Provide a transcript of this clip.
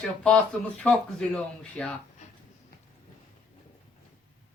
Pastamız çok güzel olmuş ya.